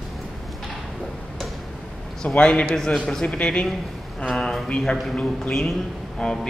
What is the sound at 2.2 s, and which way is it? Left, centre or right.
A man's voice, centre.